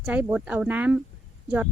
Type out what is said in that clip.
ใจ๊บดเอาน้ำหยอด